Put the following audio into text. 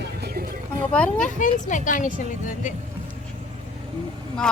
அங்க பாருங்க. Defence mechanism இது வந்து.